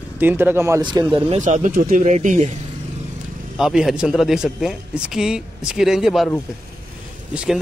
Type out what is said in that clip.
तीन तरह का माल इसके अंदर में। साथ में चौथी वैरायटी ये है, आप ये हरी संतरा देख सकते हैं। इसकी रेंज है 12 रुपये। इसके अंदर।